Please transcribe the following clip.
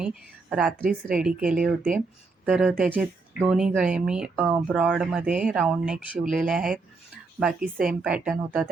रात्रीच रेडी केले होते. तर त्याचे दोन्ही गळे मी ब्रॉडमध्ये राऊंड नेक शिवलेले आहेत. बाकी सेम पॅटर्न होता.